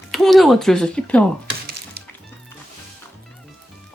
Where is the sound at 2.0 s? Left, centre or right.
Right.